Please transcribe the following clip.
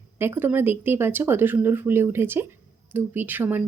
দেখো তোমরা দেখতেই পাচ্ছ কত সুন্দর ফুলে উঠেছে, দু পিঠ সমান।